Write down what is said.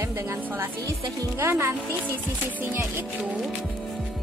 Dengan solasi sehingga nanti sisi-sisinya itu.